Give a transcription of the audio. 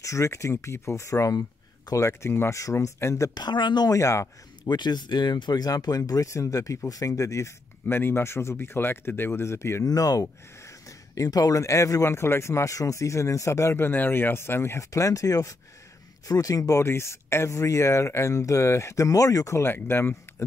Restricting people from collecting mushrooms, and the paranoia, which is, for example, in Britain, that people think that if many mushrooms will be collected, they will disappear. No. In Poland, everyone collects mushrooms, even in suburban areas, and we have plenty of fruiting bodies every year, and the more you collect them,